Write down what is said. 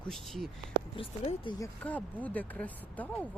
Кущі. Ви представляєте, яка буде красота у